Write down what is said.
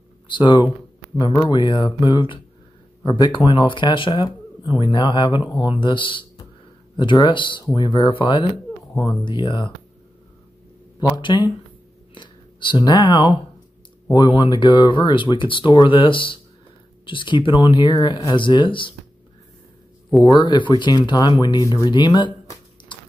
So remember, we moved our Bitcoin off Cash App, and we now have it on this address. We verified it on the blockchain. So now what we wanted to go over is we could store this, just keep it on here as is, or if we came time we need to redeem it.